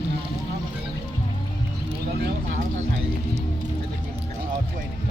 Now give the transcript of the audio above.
เอาเนื้อมะพร้าวมาใส่ ไอศกรีมเอาถ้วยหนึ่ง